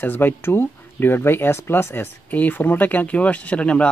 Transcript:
S by two divide by S plus S. এই ফর্মুলাটা কীভাবে আসছে সেটা নিয়ে আমরা।